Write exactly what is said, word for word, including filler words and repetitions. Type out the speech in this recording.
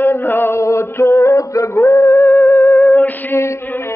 هاتۆتە گۆشی.